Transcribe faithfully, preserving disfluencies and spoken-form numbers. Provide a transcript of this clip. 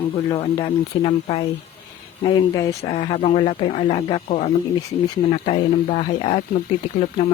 Ang gulo, ang daming sinampay. Ngayon guys, ah, habang wala pa yung alaga ko, ah, mag-imis-imis muna tayo ng bahay at magtitiklop ng